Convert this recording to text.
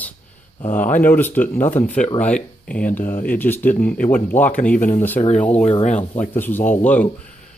I noticed that nothing fit right, and it just didn't, it wasn't blocking even in this area all the way around, like this was all low.